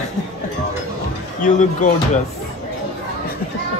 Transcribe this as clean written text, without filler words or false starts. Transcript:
You look gorgeous.